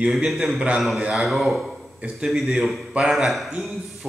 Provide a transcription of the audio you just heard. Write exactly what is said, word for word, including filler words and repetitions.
Y hoy bien temprano le hago este video para informar.